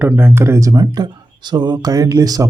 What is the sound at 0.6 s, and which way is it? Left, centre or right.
Speech, right.